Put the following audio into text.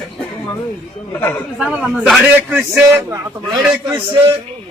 2150, 2150.